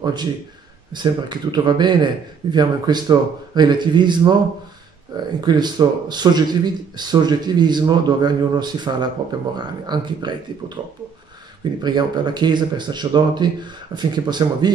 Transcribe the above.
Oggi sembra che tutto va bene, viviamo in questo relativismo, in questo soggettivismo dove ognuno si fa la propria morale, anche i preti purtroppo. Quindi preghiamo per la Chiesa, per i sacerdoti, affinché possiamo vivere.